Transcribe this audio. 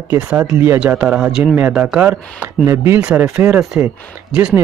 के साथ लिया जाता रहा, जिनमें अदाकार नबील सरफहरिस्त थे, जिसने।